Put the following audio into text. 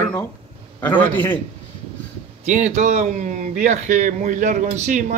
No, no tiene. Tiene todo un viaje muy largo encima.